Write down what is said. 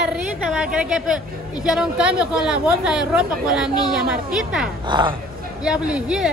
Risa, va a creer que hicieron cambio con la bolsa de ropa con la niña Martita. Ah. Y afligida.